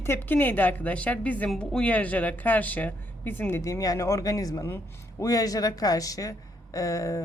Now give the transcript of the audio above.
Tepki neydi arkadaşlar? Bizim bu uyarıcılara karşı, bizim dediğim yani organizmanın uyarıcılara karşı